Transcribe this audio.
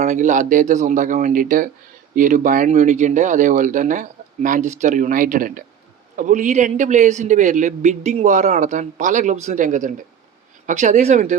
ആണെങ്കിൽ അദ്ദേഹത്തെ സ്വന്തമാക്കാൻ വേണ്ടിയിട്ട് ഈ ഒരു ബയേൺ മ്യൂണിക് ഉണ്ട്, അതേപോലെ തന്നെ മാഞ്ചസ്റ്റർ യുണൈറ്റഡ് ഉണ്ട്. അപ്പോൾ ഈ രണ്ട് പ്ലേയേഴ്സിന്റെ പേരിൽ ബിഡ്ഡിംഗ് വാർ നടത്താൻ പല ക്ലബ്സും രംഗത്തുണ്ട്. പക്ഷേ അതേസമയത്ത്